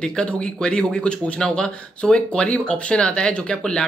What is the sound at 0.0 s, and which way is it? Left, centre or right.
Speech, centre.